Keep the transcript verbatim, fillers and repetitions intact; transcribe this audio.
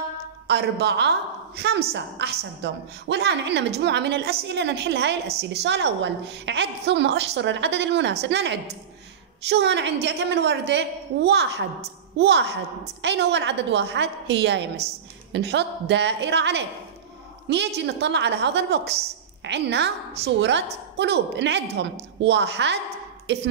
أربعة، خمسة. أحسنتم. والآن عندنا مجموعة من الأسئلة نحل هاي الأسئلة. السؤال الأول: عد ثم أحصر العدد المناسب. بدنا نعد. شو هون عندي؟ كم من وردة؟ واحد. واحد. أين هو العدد واحد؟ هي يا مس، بنحط دائرة عليه. نيجي نطلع على هذا ال box، عندنا صورة قلوب، نعدهم: واحد.